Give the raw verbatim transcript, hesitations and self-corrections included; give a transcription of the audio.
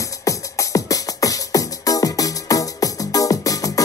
(no speech)